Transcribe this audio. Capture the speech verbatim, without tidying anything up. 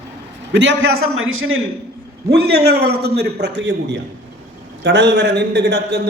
വിദ്യാഭ്യാസം മനുഷ്യനിൽ മൂല്യങ്ങൾ വളർത്തുന്ന ഒരു പ്രക്രിയ കൂടിയാണ്. കടൽ വരെ നീണ്ടു കിടക്കുന്ന.